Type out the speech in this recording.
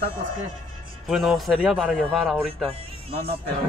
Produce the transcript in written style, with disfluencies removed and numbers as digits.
¿Tacos qué? Bueno, sería para llevar ahorita. No, no, pero.